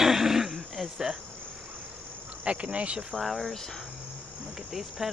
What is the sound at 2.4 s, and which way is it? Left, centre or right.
Cricket, right.